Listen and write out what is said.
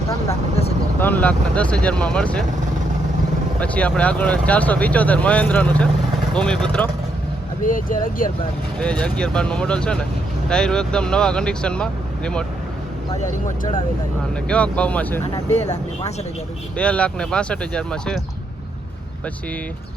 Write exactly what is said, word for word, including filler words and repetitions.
ત્રણ લાખ ને દસ હજાર. ત્રણ લાખ ને દસ હજારમાં મળશે. પછી આપણે આગળ ચારસો પિચોતેર મહેન્દ્રનું છે, ભૂમિપુત્ર. આ બે હજાર અગિયાર બાર. બે હજાર અગિયાર બારનું મોડલ છે ને ટાયરો એકદમ નવા કન્ડિશનમાં, રિમોટ. પાછા રિમોટ ચડાવેલા છે. અને કેવા ભાવમાં છે? આના બે લાખ ને પાસઠ હજાર રૂપિયા. બે લાખ ને પાસઠ હજારમાં છે. પછી.